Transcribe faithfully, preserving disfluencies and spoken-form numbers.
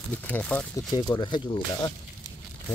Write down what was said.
밑에서 이렇게 제거를 해줍니다.